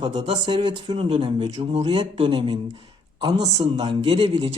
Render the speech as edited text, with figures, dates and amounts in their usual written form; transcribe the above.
Da Servet-i Fünun dönemi ve Cumhuriyet döneminin anısından gelebilecek.